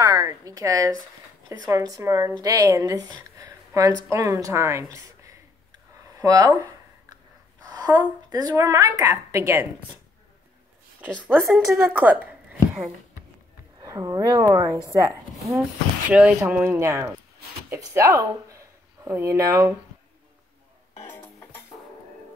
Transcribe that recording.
Because this one's modern day and this one's own times. Well, this is where Minecraft begins. Just listen to the clip and realize that he's really tumbling down. If so, well, you know.